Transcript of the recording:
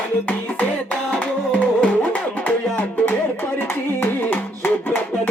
తీసేద్దాము. Dump yard ఏర్పరిచి శుభ్రతను.